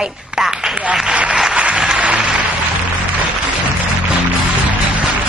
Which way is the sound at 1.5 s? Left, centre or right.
Right.